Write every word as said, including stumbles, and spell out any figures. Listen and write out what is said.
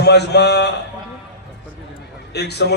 સમાજમાં એક સમૂહ.